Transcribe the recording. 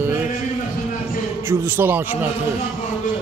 Gürcüstan hakimiyyəti.